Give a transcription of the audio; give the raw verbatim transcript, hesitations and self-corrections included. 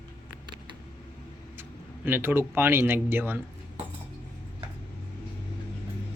અને થોડુંક પાણી નાખી દેવાનું.